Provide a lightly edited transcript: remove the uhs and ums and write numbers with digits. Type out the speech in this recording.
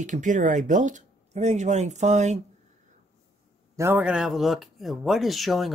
Computer I built. Everything's running fine. Now we're going to have a look at what is showing